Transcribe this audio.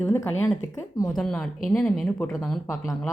இது வந்து கல்யாணத்துக்கு முதல் நாள் என்னென்ன மெனு போட்டிருந்தாங்கன்னு பார்க்கலாங்களா?